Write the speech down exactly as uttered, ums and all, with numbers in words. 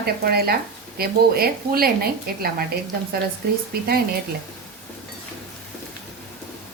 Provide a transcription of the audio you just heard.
પડેલા કે બહુ એ ફૂલે નહીં એટલા માટે, એકદમ સરસ ક્રિસ્પી થાય ને એટલે.